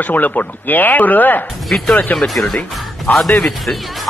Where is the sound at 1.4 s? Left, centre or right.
Centre.